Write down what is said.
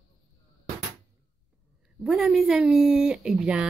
Voilà mes amis, eh bien.